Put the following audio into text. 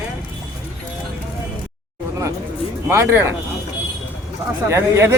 ಮಾಡ್ರಿ ಅಣ್ಣ.